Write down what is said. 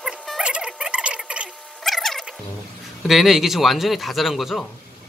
근데 얘네 이게 지금 완전히 다 자란 거죠?